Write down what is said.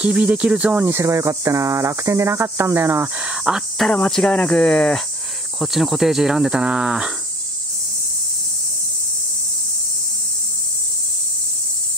き火できるゾーンにすればよかったな。楽天でなかったんだよな。あったら間違いなく、こっちのコテージ選んでたな。